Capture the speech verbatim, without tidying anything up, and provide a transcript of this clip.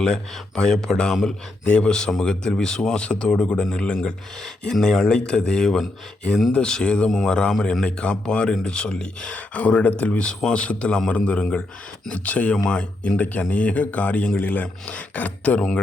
பயப்படாமல் தேவ சமூகத்தில் விசுவாசத்தோடு கூட நில்லுங்கள். என்னை அழைத்த தேவன் எந்த சேதமும் வராமல் என்னை காப்பார் என்று சொல்லி அவரிடத்தில் விசுவாசத்தில் அமர்ந்திருங்கள். நிச்சயமாய் இன்றைக்கு அநேக காரியங்களில் கர்த்தர் உங்களை.